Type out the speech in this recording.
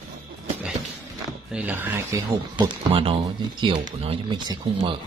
Đây là hai cái hộp mực mà nó cái kiểu của nó nhưng mình sẽ không mở.